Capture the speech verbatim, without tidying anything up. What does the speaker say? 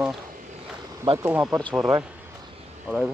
Bike को वहाँ पर छोड़ रहा है और।